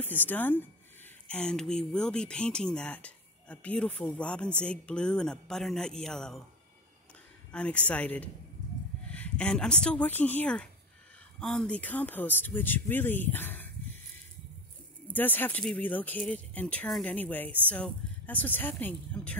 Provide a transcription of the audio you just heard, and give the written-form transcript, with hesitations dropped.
Is done, and we will be painting that a beautiful robin's egg blue and a butternut yellow. I'm excited. And I'm still working here on the compost, which really does have to be relocated and turned anyway. So that's what's happening. I'm turning.